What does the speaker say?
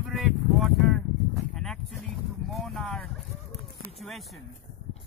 Liberate water and actually to mourn our situation.